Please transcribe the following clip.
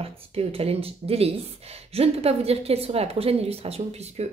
Participer au challenge d'Éléis. Je ne peux pas vous dire quelle sera la prochaine illustration puisque